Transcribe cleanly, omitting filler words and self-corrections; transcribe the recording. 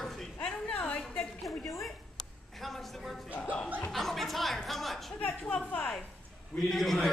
I don't know. Can we do it? How much is it worth to you? I'm gonna be tired. How much? About 12.5. We need to go higher.